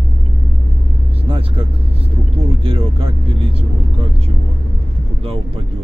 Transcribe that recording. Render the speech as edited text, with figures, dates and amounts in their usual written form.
Знать, как структуру дерева, как пилить его, как чего, куда упадет.